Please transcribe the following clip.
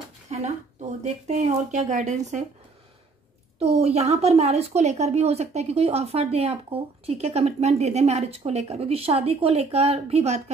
है ना। तो देखते हैं और क्या गाइडेंस है। तो यहाँ पर मैरिज को लेकर भी हो सकता है कि कोई ऑफर दे आपको, ठीक है, कमिटमेंट दे दे मैरिज को लेकर, क्योंकि शादी को लेकर भी बात कर।